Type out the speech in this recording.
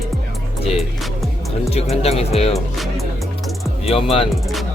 이제 건축 현장에서요, 위험한.